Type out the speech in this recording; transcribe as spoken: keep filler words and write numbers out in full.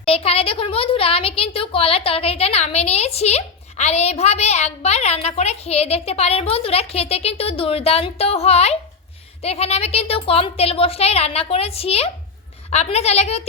এখানে দেখুন বন্ধুরা, আমি কিন্তু কলার তরকারিটা নামিয়ে নিয়েছি। আর এইভাবে একবার রান্না করে খেয়ে দেখতে পারেন বন্ধুরা, খেতে কিন্তু দুর্দান্ত হয়। তো এখানে আমি কিন্তু কম তেল মশলায় রান্না করেছি। আপনার চাইলে কিন্তু।